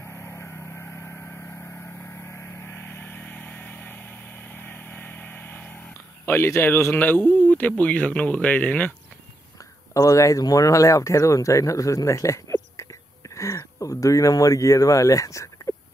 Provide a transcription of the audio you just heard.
अहिले चाहिँ रोशन दाई ऊ त्यो पुगिसक्नुभयो गाइज होइन। अब गाइज मोड्नलाई अप्ठ्यारो हुन्छ होइन रोशन दाईलाई, अब 2 नम्बर गियरमा हालेको छ।